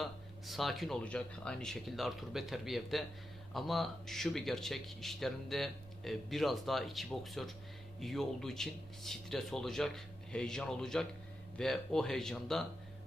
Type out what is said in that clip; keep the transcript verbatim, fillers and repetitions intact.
Sakin olacak. Aynı şekilde Artur Beterbiev de. Ama şu bir gerçek, işlerinde biraz daha iki boksör iyi olduğu için stres olacak, heyecan olacak ve o heyecanda